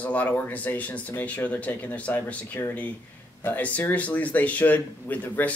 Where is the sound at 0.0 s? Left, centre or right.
Centre.